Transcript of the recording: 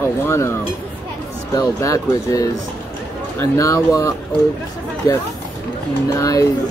Awano, spelled backwards, is Anawa Okef.